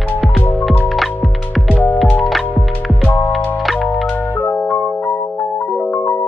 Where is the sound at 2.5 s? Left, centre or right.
Left.